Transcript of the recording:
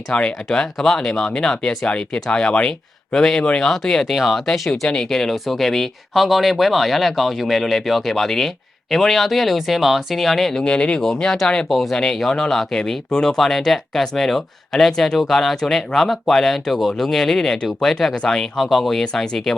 ထားတဲ့အတွက်ကမ္ဘာအလယ်မှာမျက်နှာပျက်စရာတွေဖြစ်ထားရပါတယ်။ရူဘင်အမိုရင်ကသူ့ရဲ့အသင်းဟာအသက်ရှူကျပ်နေခဲ့တယ်လို့ဆိုခဲ့ပြီးဟောင်ကောင်နဲ့ပွဲမှာရလဒ်ကောင်းယူမယ်လို့လည်းပြောခဲ့ပါသေးတယ်။အမိုရင်ကသူ့ရဲ့လူစာရင်းမှာစီနီယာနဲ့လူငယ်လေးတွေကိုမျှတတဲ့ပုံစံနဲ့ရောနှောလာခဲ့ပြီးဘရူနိုဖာနန်ဒက်၊ကက်စမဲရို၊အလက်ဂျန်ဒိုဂါနာချိုနဲ့ရာမတ်ကွိုင်လန်တို့ကိုလူငယ်လေးတွေနဲ့အတူပွဲထွက်ကစားရင်းဟောင်ကောင်ကိုရင်ဆိုင်စေခဲ့